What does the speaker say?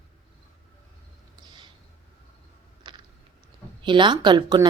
ఇలా కలుపుకున్న.